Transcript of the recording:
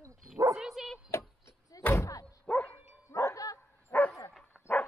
Susie! Susie, touch. Rhonda, over here.